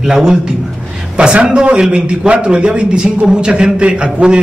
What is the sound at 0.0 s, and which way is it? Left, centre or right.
A man's voice, centre.